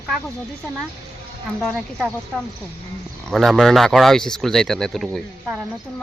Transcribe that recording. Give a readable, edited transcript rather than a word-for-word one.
কাগজও দিছে না, আমরা অনেক কিতা করতাম। মানে আপনারা না করা হয়েছে স্কুল যাইতেন এতটুকুই। তারা নতুন।